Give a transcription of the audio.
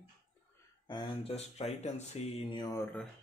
And just try it and see in your